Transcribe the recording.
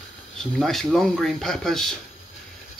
Some nice long green peppers.